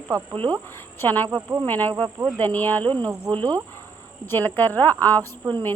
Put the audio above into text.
పప్పులు శనగపప్పు, మినగపప్పు, ధనియాలు, నువ్వులు, జీలకర్ర, హాఫ్ స్పూన్.